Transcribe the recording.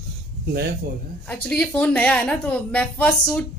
नया फोन है। एक्चुअली ये फोन नया है ना, तो मैं फर्स्ट सूट।